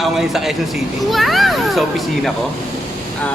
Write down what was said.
Ako ngayon sa Quezon City. Wow! Dito sa opisina ko.